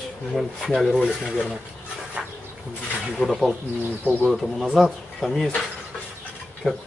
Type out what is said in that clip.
Мы сняли ролик, наверное, полгода тому назад. Там есть, как